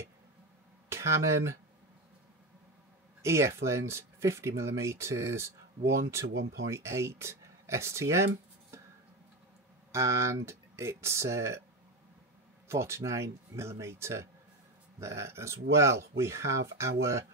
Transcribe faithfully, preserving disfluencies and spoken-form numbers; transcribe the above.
Canon E F lens, fifty millimeters, one to one point eight S T M, and it's uh, forty-nine millimeter there as well. We have our